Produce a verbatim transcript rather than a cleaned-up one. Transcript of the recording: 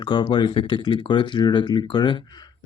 করার পর ইফেক্টে ক্লিক করে থ্রি ডটে ক্লিক করে।